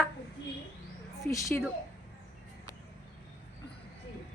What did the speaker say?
Fish ಇದು.